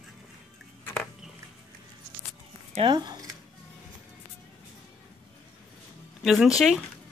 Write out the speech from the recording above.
Yeah. Isn't she?